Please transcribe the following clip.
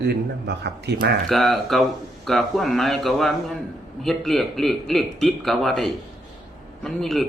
อื่นนำบ่ครับที่มา ก็ความหมายก็ว่ามันเฮ็ดเลขติดก็ว่าได้ มันมีเลข